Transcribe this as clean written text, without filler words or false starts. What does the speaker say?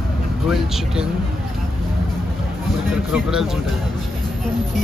Grill chicken. ఇక్కడ crocodiles ఉంటాయి.